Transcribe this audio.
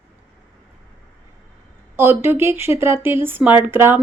औद्योगिक क्षेत्रातील स्मार्ट ग्राम.